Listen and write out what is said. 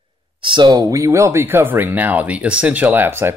So we will be covering now the essential apps I